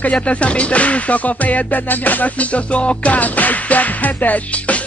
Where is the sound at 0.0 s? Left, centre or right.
Left.